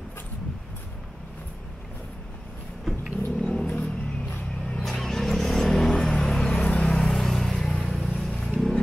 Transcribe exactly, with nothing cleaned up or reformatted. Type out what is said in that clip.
(no speech)